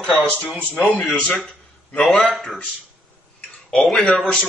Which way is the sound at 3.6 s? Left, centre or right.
Centre.